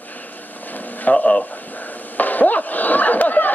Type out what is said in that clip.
Uh-oh.